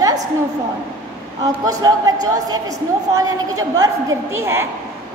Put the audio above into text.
The snowfall. और कुछ लोग बच्चों सिर्फ स्नोफॉल यानी कि जो बर्फ़ गिरती है।